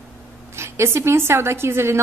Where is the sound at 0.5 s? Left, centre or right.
Right.